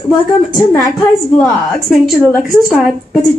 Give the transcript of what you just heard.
Welcome to Magpie's Vlogs. Make sure to like and subscribe. But